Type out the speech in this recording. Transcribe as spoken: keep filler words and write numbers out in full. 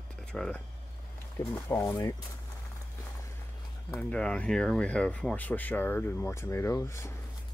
I try to get them to pollinate. And down here we have more Swiss chard and more tomatoes.